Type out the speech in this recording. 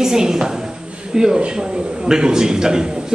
Sei in Italia? Io. Because in Italy.